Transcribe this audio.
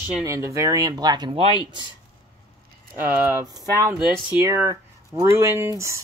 In the variant black and white. Found this here. Ruins.